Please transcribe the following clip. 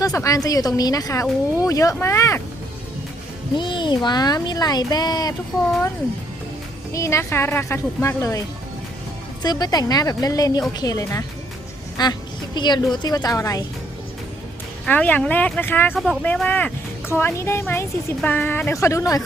รื่องสำอางจะอยู่ตรงนี้นะคะอู้เยอะมาก นี่ว้ามีหลายแบบทุกคน นี่นะคะ ราคาถูกมากเลย ซื้อไปแต่งหน้าแบบเล่นๆนี่โอเคเลยนะ อ่ะ พี่เกลดูที่ว่าจะเอาอะไร เอาอย่างแรกนะคะ เขาบอกแม่ว่า ขออันนี้ได้ไหม40 บาทเดี๋ยวขอดูหน่อย